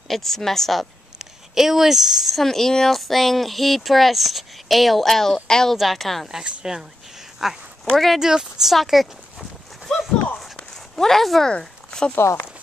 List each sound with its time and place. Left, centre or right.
0.1 s speech: centre
1.1 s speech: centre
6.4 s speech: centre
8.2 s livestock: centre
10.7 s a sound: centre
11.4 s speech: centre
12.2 s speech: left